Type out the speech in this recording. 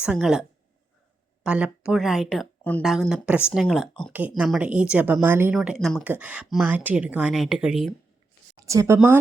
പലപ്പോഴായിട്ട് ഉണ്ടാകുന്ന പ്രശ്നങ്ങൾ ഒക്കെ നമ്മുടെ ഈ ജപമാലയിലൂടെ നമുക്ക് മാറ്റിയെടുക്കുവാനായിട്ട് കഴിയും. ജപമാല.